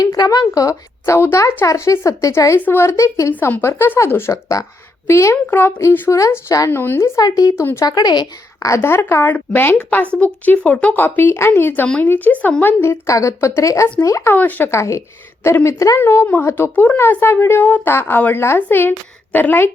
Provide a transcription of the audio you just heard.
क्रमांक 14447 वर देखील संपर्क साधू शकता. PM crop इन्शुरन्सच्या नोंदणीसाठी तुमच्याकडे आधार कार्ड, बँक पासबुकची फोटोकॉपी आणि जमिनीची संबंधित कागदपत्रे असणे आवश्यक आहे. तर मित्रांनो, महत्त्वपूर्ण असा व्हिडिओ होता. आवडला असेल तर लाईक.